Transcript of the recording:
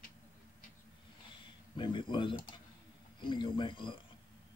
Maybe it wasn't. Let me go back and look.